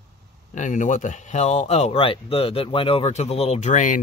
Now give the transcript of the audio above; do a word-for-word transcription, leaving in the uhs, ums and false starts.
I don't even know what the hell. Oh, right, the that went over to the little drain.